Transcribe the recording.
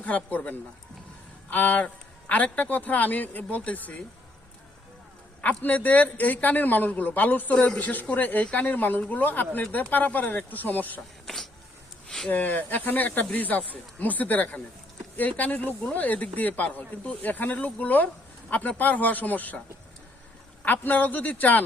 খারাপ করবেন না। আর আরেকটা কথা আমি বলতেছি, আপনাদের এই কানির মানুষগুলো, বালুরচরের বিশেষ করে এই কানির মানুষগুলো আপনাদের পারাপারের একটু সমস্যা। এখানে একটা ব্রিজ আছে মসজিদের এখানে, এই কানির লোকগুলো এদিক দিয়ে পার হয়, কিন্তু এখানের লোকগুলোর আপনার পার হওয়ার সমস্যা। আপনারা যদি চান।